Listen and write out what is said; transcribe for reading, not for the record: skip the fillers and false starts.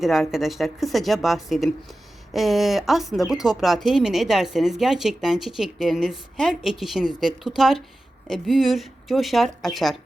Arkadaşlar? Kısaca bahsedeyim. Aslında bu toprağı temin ederseniz gerçekten çiçekleriniz her ekişinizde tutar, büyür, coşar, açar.